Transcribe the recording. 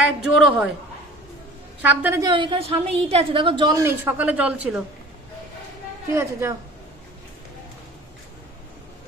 জোরও হয়। সাবধানে যাও, এখানে সামনে ইট আছে, দেখো জল নেই, সকালে জল ছিল। ঠিক আছে যাও।